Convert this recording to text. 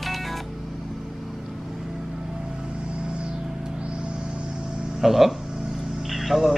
Hello? Hello.